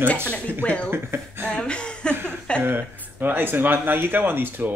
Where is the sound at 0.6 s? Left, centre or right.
Left.